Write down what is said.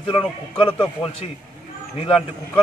దళితులను కుక్కలతో పోల్చి నీలాంటి కుక్కలు.